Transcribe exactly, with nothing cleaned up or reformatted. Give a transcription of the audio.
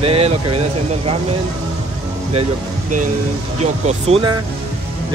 De lo que viene siendo el ramen del, del Yokozuna.